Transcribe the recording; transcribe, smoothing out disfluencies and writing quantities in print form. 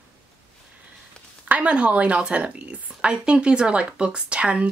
I'm unhauling all 10 of these. I think these are like books 10